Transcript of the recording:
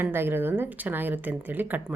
ಸಣ್ಣದಾಗಿರೋದು ಅಂದರೆ ಚೆನ್ನಾಗಿರುತ್ತೆ ಅಂತೇಳಿ ಕಟ್.